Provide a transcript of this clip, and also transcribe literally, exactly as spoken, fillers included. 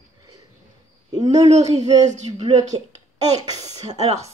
Une holo reverse du bloc X. Alors,